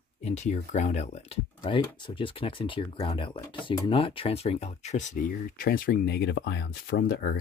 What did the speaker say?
into your ground outlet, right? So it just connects into your ground outlet. So you're not transferring electricity, you're transferring negative ions from the earth.